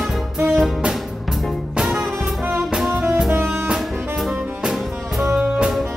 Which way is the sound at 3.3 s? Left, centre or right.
Right.